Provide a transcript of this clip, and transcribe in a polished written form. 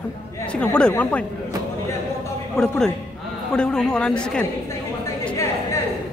சீக்கிரம் போடு, 1 பாயிண்ட் போடு போடு போடு போடு. இன்னும் ஒரு 5 செகண்ட்.